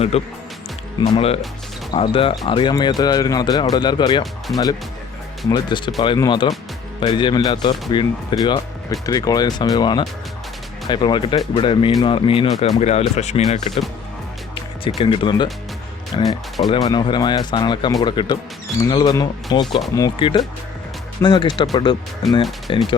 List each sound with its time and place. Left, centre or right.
0.1 s speech: left
14.8 s speech: left
22.7 s speech: left